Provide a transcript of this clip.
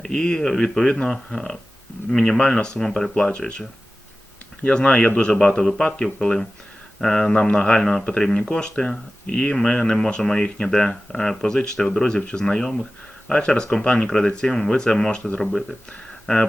І, відповідно, мінімальну суму переплачуючи. Я знаю, є дуже багато випадків, коли нам нагально потрібні кошти, і ми не можемо їх ніде позичити у друзів чи знайомих, а через компанію Credit 7 ви це можете зробити.